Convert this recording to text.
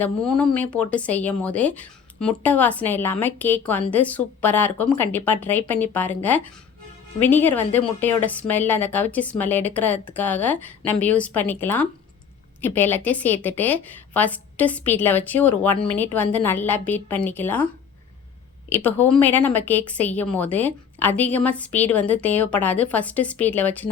இந்த மூணுமே போட்டு செய்யும் போது முட்டை வாசனை இல்லாமல் கேக் வந்து சூப்பராக இருக்கும். கண்டிப்பாக ட்ரை பண்ணி பாருங்கள். வினிகர் வந்து முட்டையோட ஸ்மெல், அந்த கவிச்சி ஸ்மெல் எடுக்கிறதுக்காக நம்ம யூஸ் பண்ணிக்கலாம். இப்போ எல்லாத்தையும் சேர்த்துட்டு ஃபஸ்ட்டு ஸ்பீடில் வச்சு ஒரு 1 மினிட் வந்து நல்லா பீட் பண்ணிக்கலாம். இப்போ ஹோம்மேடாக நம்ம கேக் செய்யும் போது அதிகமாக ஸ்பீடு வந்து தேவைப்படாது. ஃபஸ்ட்டு ஸ்பீடில் வச்சு.